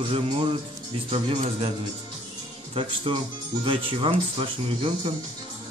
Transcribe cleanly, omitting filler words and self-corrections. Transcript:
Уже может без проблем разгадывать. Так что удачи вам с вашим ребенком.